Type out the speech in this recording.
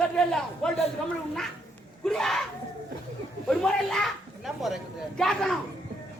இல்ல old age கம்முனு உண்ணா குடியா ஒரு முறை இல்ல. என்ன முறை இருக்குது? கேட்கணும்.